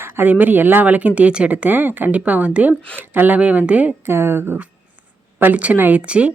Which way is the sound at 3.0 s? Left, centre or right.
Right.